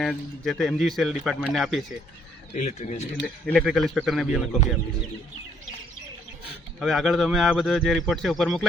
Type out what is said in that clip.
જે તે એમજીવીસીએલ ડિપાર્ટમેન્ટને આપીએ છીએ. ઇલેક્ટ્રિકલ ઇન્સ્પેક્ટરને બી અમે કોપી આપીએ છીએ. હવે આગળ તો અમે આ બધો જે રિપોર્ટ છે ઉપર મોકલાવી.